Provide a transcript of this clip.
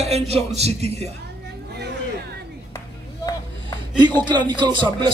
And John sitting here. Iko kila ni Kalou sa bless.